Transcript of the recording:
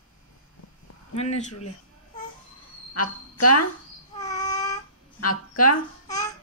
म्हण श्रुल्या. अक्का अक्का.